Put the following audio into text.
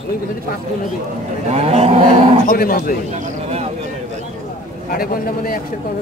5 মণ হবে। 5.5 মানে 100 কম।